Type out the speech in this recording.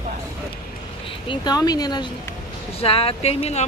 Então, meninas, já terminamos.